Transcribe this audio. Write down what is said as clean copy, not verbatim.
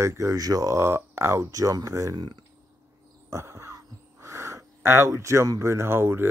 Diogo Jota out jumping Holding.